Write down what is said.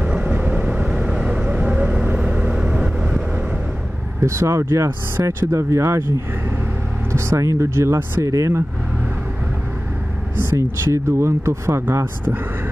Pessoal, dia 7 da viagem, tô saindo de La Serena, sentido Antofagasta.